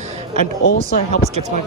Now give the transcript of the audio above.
And also helps gets my